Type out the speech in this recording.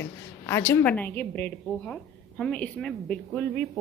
आज हम बनाएंगे ब्रेड पोहा। हम इसमें बिल्कुल भी